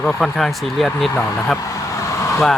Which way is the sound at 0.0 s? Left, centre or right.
Centre.